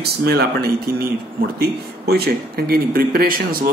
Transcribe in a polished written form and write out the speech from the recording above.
Smell આપણને ઇથિનની મળતી હોય છે, કારણ કે એની પ્રિપરેશન્સ.